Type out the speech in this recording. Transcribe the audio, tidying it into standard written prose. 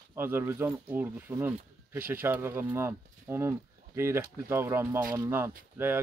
Azərbaycan ordusunun peşəkarlığından, onun qeyrətli davranmağından, ləyaqətli.